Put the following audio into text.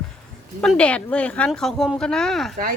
มันแดดเว้ยหันเขาห่มกันนะ สาย